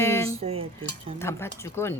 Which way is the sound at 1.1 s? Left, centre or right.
Centre.